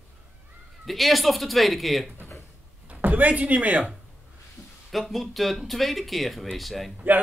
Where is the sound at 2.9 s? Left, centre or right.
Right.